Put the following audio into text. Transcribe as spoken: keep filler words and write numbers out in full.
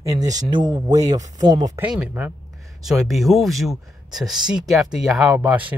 in this new way of form of payment, man. So it behooves you to seek after Yahweh Bashem.